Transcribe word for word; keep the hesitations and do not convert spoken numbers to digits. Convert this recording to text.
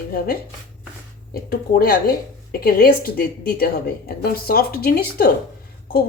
এইভাবে একটু করে আগে একে রেস্ট দিতে হবে, একদম সফট জিনিস তো খুব।